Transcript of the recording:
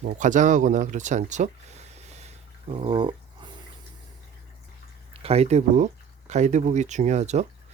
뭐 과장하거나 그렇지 않죠. 가이드북이 중요하죠.